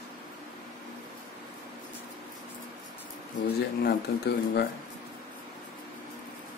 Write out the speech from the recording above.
Đối diện làm tương tự như vậy.